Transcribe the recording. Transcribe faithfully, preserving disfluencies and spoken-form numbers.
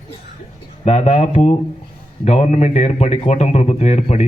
దాదాపు గవర్నమెంట్ ఏర్పడి, కూటమి ప్రభుత్వం ఏర్పడి.